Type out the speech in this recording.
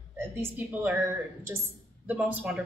These people are just the most wonderful.